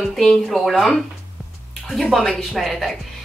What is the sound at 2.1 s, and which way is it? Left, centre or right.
Speech, centre.